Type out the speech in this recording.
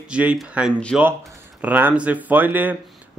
J50 رمز فایل.